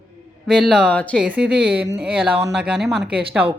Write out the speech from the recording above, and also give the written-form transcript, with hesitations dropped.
వీళ్ళు చేసేది ఎలా ఉన్నా కానీ మనకి స్టవ్.